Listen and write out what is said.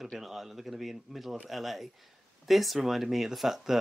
Going to be on an island. They're going to be in the middle of LA. This reminded me of the fact that